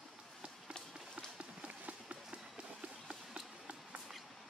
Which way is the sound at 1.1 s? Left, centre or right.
Right.